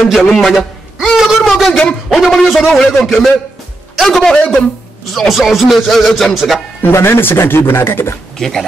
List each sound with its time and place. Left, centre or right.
0.0 s speech: centre
1.7 s speech: centre
2.0 s a man's voice: centre
5.3 s speech: centre
6.9 s speech: left
8.4 s a man's voice: centre